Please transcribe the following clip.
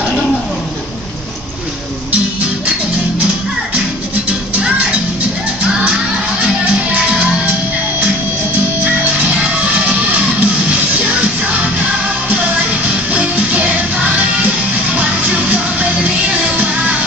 You don't know what we can find. Why don't you come with me, little while?